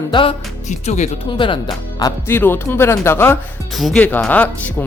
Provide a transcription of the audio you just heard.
뒤쪽에도 통베란다, 앞뒤로 통베란다가 두 개가 시공.